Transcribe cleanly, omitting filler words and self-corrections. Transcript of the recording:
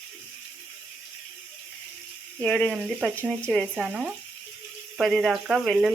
7-8 పచ్చిమిర్చి వేసాను. 10 దాకా వెల్లుల్లి.